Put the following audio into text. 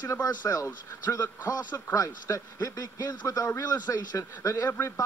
Of ourselves through the cross of Christ. It begins with our realization that everybody